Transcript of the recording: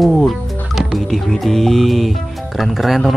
Widih, widih, keren-keren.